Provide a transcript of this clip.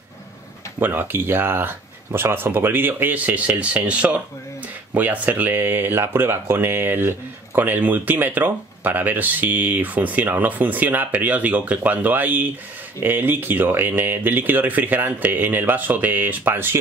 Bueno, aquí ya hemos avanzado un poco el vídeo. Ese es el sensor. Voy a hacerle la prueba con el multímetro para ver si funciona o no funciona, pero ya os digo que cuando hay líquido de líquido refrigerante en el vaso de expansión.